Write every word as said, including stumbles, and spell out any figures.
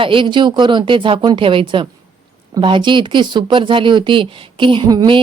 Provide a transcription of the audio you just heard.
एकजीव करून ते झाकून ठेवायचं. भाजी इतकी सुपर झाली होती की मी.